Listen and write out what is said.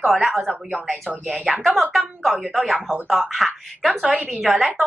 個咧我就會用嚟做嘢飲。咁我今個月都飲好多嚇，咁所以變咗咧都。